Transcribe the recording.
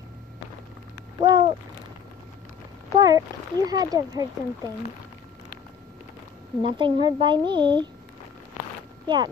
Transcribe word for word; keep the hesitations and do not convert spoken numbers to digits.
Well, Bark, you had to have heard something. Nothing heard by me. Yeah.